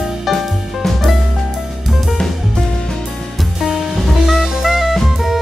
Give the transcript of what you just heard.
(no speech)